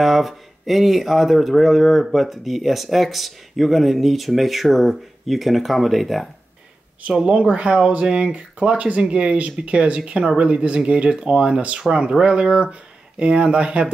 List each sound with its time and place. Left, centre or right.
0.0 s speech: centre
7.2 s speech: right